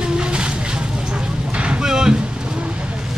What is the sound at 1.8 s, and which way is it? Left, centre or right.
Speech, centre.